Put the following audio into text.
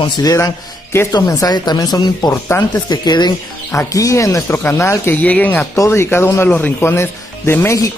Consideran que estos mensajes también son importantes que queden aquí en nuestro canal, que lleguen a todos y cada uno de los rincones de México.